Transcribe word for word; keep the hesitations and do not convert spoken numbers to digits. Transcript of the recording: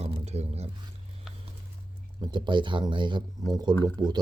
ความบันเทิงนะครับ มันจะไปทางไหนครับ มงคลหลวงปู่